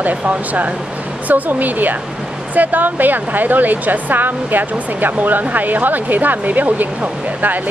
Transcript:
我哋放上 social media，即係當俾人睇到你着衫嘅一種性格，無論係可能其他人未必好認同嘅，但係你。